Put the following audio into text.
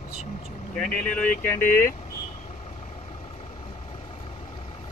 Candy ले लो ये candy.